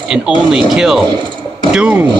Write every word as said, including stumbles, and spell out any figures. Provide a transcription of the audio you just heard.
and only kill Doom.